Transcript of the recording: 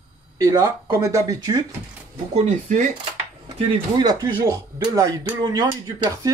Et là, comme d'habitude, vous connaissez, Télégo, il a toujours de l'ail, de l'oignon et du persil.